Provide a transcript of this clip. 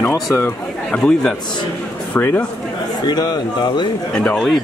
And also, I believe that's Frida? Frida and Dali. And Dali.